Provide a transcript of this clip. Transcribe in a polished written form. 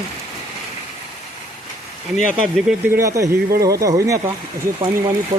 आणि आता जिकडे तिकडे आता हिरवळ होता होईना आता असे पाणी वाणी पड.